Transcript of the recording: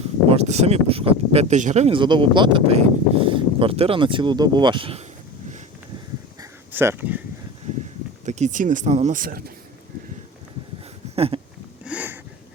Можете самі пошукати. 5 тисяч гривень за добу платите, і квартира на цілу добу ваша. В серпні. Такі ціни станом на серпень.